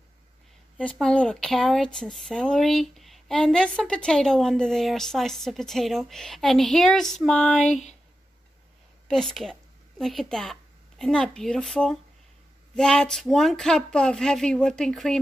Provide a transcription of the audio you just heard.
There's my little carrots and celery. And there's some potato under there, sliced of potato. And here's my biscuit. Look at that. Isn't that beautiful? That's 1 cup of heavy whipping cream.